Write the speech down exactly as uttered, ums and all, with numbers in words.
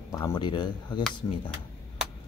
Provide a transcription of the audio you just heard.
마무리를 하겠습니다.